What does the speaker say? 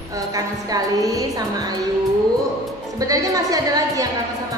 Kangen sekali sama Ayu. Sebenarnya masih ada lagi yang kangen sama